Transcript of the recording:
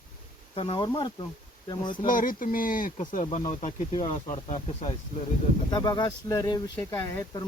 तणावर मारतो. त्यामुळे स्लरी तुम्ही कसं बनवता, किती वेळा सोडता, कसं आहे स्लरी? आता बघा, स्लरी विषय काय आहे तर.